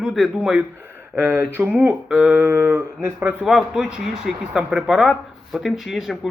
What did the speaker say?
Люди думають, чому не спрацював той чи інший якийсь там препарат по тим чи іншим культурам.